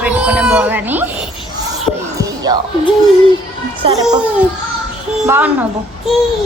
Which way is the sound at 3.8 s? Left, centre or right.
Centre.